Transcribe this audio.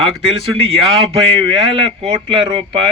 నాకు తెలుసుండి 50,000 కోట్ల రూపాయలు.